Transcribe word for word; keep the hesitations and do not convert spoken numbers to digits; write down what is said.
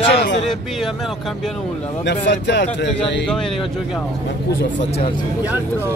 La Serie B a me non cambia nulla, va bene, Ne ha fatte altre, che ogni domenica giochiamo. Accuso ha fatte altre cose.